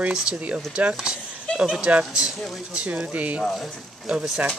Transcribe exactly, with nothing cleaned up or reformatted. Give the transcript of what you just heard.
To the oviduct, oviduct to the ovisac.